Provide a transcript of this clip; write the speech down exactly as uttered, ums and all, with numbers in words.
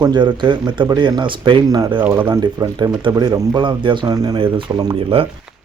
கொஞ்சம் இருக்குது. மித்தபடி என்ன, ஸ்பெயின் நாடு, அவ்வளோதான் டிஃப்ரெண்ட்டு. மித்தபடி ரொம்பலாம் வித்தியாசம் என்னன்னு எதுவும் சொல்ல முடியல.